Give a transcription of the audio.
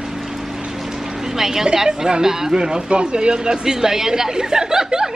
This is my younger sister. This is your younger This is my younger sister.